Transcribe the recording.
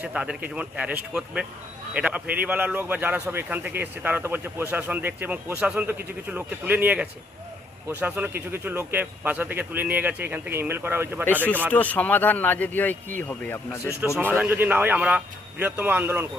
তাদেরকে যেমন অ্যারেস্ট করবে। এটা ফেরিওয়ালার লোক বা যারা সব এখান থেকে এসছে, তারা তো বলছে প্রশাসন দেখছে, এবং প্রশাসন তো কিছু কিছু লোককে তুলে নিয়ে গেছে। প্রশাসনও কিছু কিছু লোককে বাসা থেকে তুলে নিয়ে গেছে, এখান থেকে ইমেল করা হয়েছে বা তাদেরকে এই সুষ্ঠু সমাধান না যদি হয় কি হবে আপনাদের? সুষ্ঠু সমাধান যদি না হয়, আমরা বৃহত্তম আন্দোলন করব।